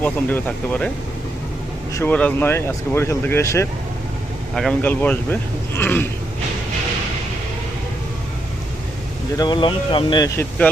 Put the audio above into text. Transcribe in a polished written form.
প্রথম ঢেউ থাকতে পারে। শুভরাজ নয়, আজকে বরিশাল থেকে এসে আগামীকাল বসবে। যেটা বললাম, সামনে শীতকাল।